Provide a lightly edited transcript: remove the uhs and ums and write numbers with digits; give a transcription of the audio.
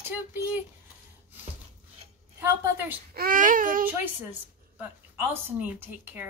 To help others make good choices, but also need to take care.